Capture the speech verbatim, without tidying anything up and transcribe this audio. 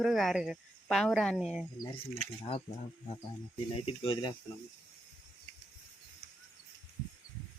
గురుగారు పావురాన్ని. నరసింహ, ఆపు ఆపు ఆపు. దీన్ని అయితే ఇప్పుడు వదిలేస్తున్నాము.